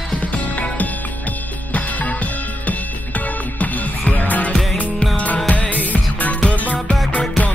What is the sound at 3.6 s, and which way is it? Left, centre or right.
Music, left.